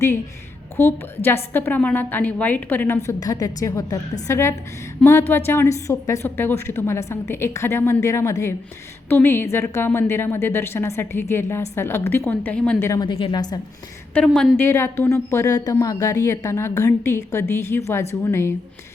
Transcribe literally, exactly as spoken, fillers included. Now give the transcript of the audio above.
खूप जास्त प्रमाणात आणि वाईट परिणामसुद्धा त्याचे होतात. तर सगळ्यात महत्त्वाच्या आणि सोप्या सोप्या गोष्टी तुम्हाला सांगते. एखाद्या मंदिरामध्ये तुम्ही जर का मंदिरामध्ये दर्शनासाठी गेला असाल, अगदी कोणत्याही मंदिरामध्ये गेला असाल, तर मंदिरातून परत माघारी येताना घंटी कधीही वाजवू नये.